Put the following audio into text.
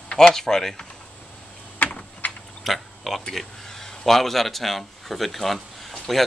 Last Friday, sorry, I locked the gate. While I was out of town for VidCon, we had